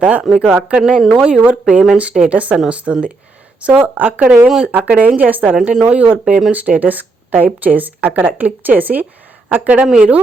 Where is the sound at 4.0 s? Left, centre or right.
Right.